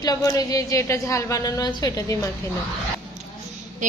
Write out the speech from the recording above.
লবণ ওই যে যেটা ঝাল বানানো আছে ওটা দিয়ে মাখিয়ে নাও।